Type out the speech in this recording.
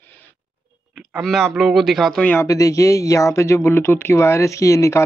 अब मैं आप लोगों को दिखाता हूँ। यहाँ पे देखिए, यहाँ पे जो ब्लूटूथ की वायर है इसकी ये निकाल।